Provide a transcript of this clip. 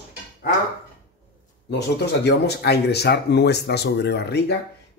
Nosotros allí vamos a ingresar nuestra sobrebarriga.